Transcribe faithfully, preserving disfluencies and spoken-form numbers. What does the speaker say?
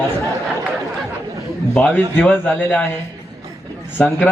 बावीस दिवस झालेले आहे. संक्रांत.